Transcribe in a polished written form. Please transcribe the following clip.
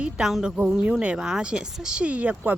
တောင်ဒဂုံမြို့နယ်ပါရှင်။18ရပ်ကွက်။